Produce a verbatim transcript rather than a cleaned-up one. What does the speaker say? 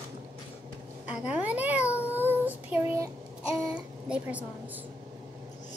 I got my nails, period. Eh, they press ons.